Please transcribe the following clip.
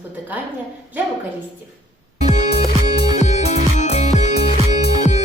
Спотикання для вокалістів.